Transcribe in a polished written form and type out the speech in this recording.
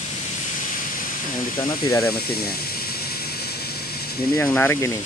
Yang di sana tidak ada mesinnya. Ini yang narik ini.